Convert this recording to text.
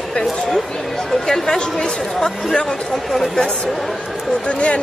Peinture. Donc elle va jouer sur trois couleurs en trempant le pinceau pour donner un